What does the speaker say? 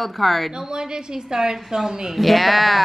Card. No wonder she started filming. Yeah.